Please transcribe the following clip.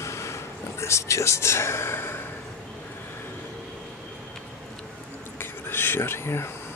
And let's just give it a shot here.